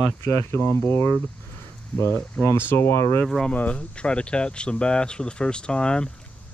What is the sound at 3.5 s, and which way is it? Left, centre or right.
Speech, left.